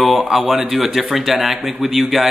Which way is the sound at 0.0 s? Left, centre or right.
Centre.